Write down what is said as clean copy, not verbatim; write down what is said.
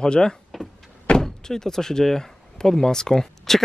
Samochodzie, czyli to, co się dzieje pod maską.